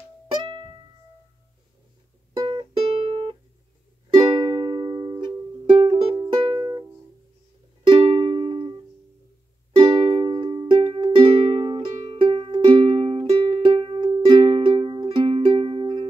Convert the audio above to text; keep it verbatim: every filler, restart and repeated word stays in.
(no speech)